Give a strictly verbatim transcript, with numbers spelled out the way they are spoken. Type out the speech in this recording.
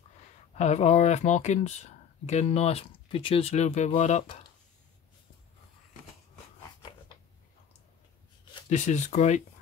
Have R A F markings. Again, nice pictures, a little bit of write up. This is great.